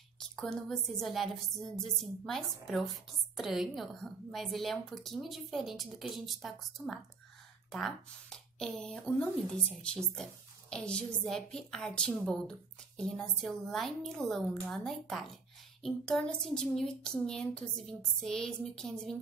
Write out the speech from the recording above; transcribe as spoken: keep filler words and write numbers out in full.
Que quando vocês olharem, vocês vão dizer assim, mas prof, que estranho, mas ele é um pouquinho diferente do que a gente tá acostumado, tá? É, o nome desse artista é Giuseppe Arcimboldo. Ele nasceu lá em Milão, lá na Itália, em torno assim de mil quinhentos e vinte e seis, mil quinhentos e vinte.